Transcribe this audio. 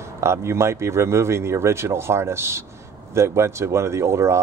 You might be removing the original harness that went to one of the older